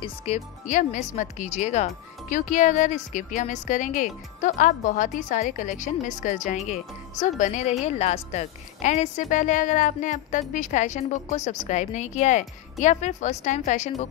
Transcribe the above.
Skip या miss मत कीजिएगा, क्योंकि अगर स्किप या मिस करेंगे तो आप बहुत ही सारे कलेक्शन मिस कर जाएंगे। सो बने रहिए लास्ट तक। एंड इससे पहले अगर आपने अब तक भी फैशन बुक को सब्सक्राइब नहीं किया है या फिर first time fashion book